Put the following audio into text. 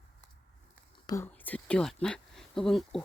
เปิ้ยสุดยอดมา มาเบิ่งโอ้